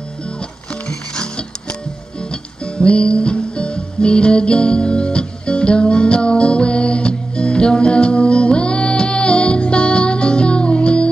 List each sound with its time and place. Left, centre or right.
0.8 s music: left
2.6 s music: left